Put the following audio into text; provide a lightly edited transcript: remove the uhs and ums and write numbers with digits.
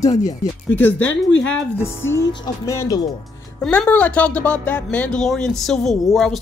Done yet. Because then we have the Siege of Mandalore. Remember I talked about that Mandalorian Civil War I was